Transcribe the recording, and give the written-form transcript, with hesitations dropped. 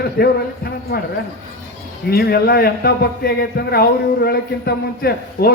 ದೇವ್ರಲ್ಲಿ ತನಕ ಮಾಡ್ರೆ. ನೀವೆಲ್ಲ ಎಂಥ ಭಕ್ತಿ ಆಗೈತೆ ಅಂದ್ರೆ ಅವ್ರು ಇವ್ರು ಹೇಳಕ್ಕಿಂತ ಮುಂಚೆ.